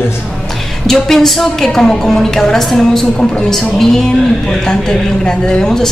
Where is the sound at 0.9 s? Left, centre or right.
Centre.